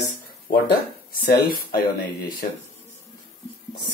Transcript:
What? Self ionization.